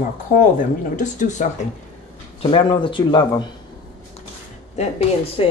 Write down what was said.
Or call them, just do something to let them know that you love them. That being said,